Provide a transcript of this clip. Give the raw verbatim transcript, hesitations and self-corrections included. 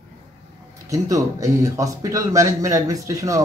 কিন্তু এই hospital management অ্যাডমিনিস্ট্রেশনও।